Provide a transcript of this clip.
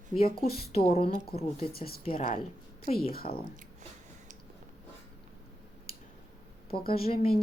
В яку сторону крутиться спіраль. Поїхало. Покажи мені.